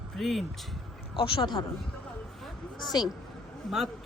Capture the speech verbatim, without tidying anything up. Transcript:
Print. অসাধারণ, same. মাত্র।